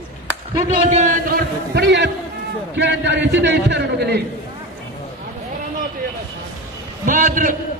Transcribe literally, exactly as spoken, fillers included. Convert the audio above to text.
Football गेंद और बढ़िया गेंद जा रही सीधे ही छह रनों के लिए। मात्र।